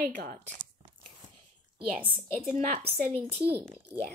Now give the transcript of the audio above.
I got. Yes, it's map 17. Yes.